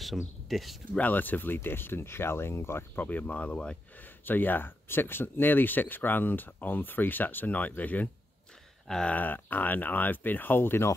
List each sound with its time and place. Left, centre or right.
0.0 s speech: centre
0.9 s speech: left
3.0 s speech: left
4.2 s speech: left